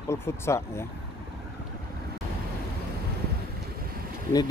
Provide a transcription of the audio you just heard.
Pulputsa ya. Ini.